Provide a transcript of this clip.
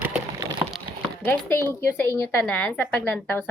Guys, thank you sa inyo tanan sa paglantaw sa